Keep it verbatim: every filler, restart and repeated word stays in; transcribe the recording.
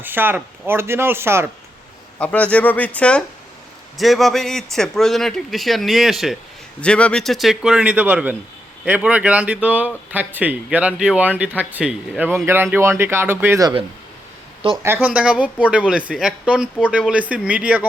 Sharp, original sharp. আপনারা যেভাবে ইচ্ছে যেভাবে ইচ্ছে প্রয়োজনীয় টেকনিশিয়ান নিয়ে এসে যেভাবে ইচ্ছে চেক করে নিতে পারবেন। এরপরে গ্যারান্টি তো থাকছেই, গ্যারান্টি ওয়ারেন্টি থাকছেই এবং গ্যারান্টি ওয়ারেন্টি কার্ডও পেয়ে যাবেন। তো এখন দেখাবো পোর্টেবল এসি, এক ton portable AC media.